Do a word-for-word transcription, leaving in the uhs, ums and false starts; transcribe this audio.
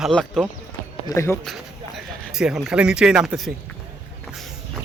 ভালো লাগতো। যাই হোক, এখন খালি নিচেই নামতেছি।